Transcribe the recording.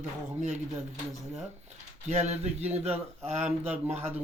Okumaya giderdik mesela. Gelirdik yeniden ağamda mahadın.